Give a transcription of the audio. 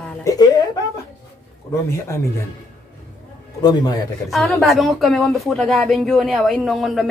E baaba. Ko ɗo mi heɓa mi njanɗi. Ko ɗo mi maayata kadi. Awa non baabe ngokka mi wonɓe Fuuta gaa ɓen jooni, awa inno ngonɗo.